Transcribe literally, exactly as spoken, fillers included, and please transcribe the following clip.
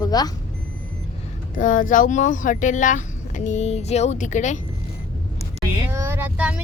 बघा, तर जाऊ मग हॉटेलला आणि जेवू तिकडे. तर आता आम्ही.